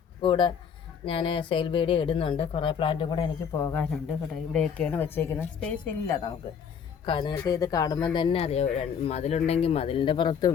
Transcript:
കൂടെ ഞാൻ sale video ഇടുന്നുണ്ട്. കുറേ പ്ലാന്റും കൂടെ എനിക്ക് പോകാനുണ്ട് കേട്ടോ. ഇവിടെയൊക്കെയാണ് വെച്ചേക്കുന്നത്. സ്പേസ് ഇല്ല നമുക്ക്. നിങ്ങൾക്ക് ഇത് കാണുമ്പം തന്നെ അറിയാം, മതിലുണ്ടെങ്കിൽ മതിലിന്റെ പുറത്തും.